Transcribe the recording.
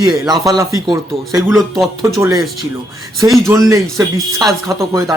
লাফালাফি করতো, সেগুলোর তথ্য চলে এসেছিল। সেই জন্যেই সে বিশ্বাসঘাতক হয়ে।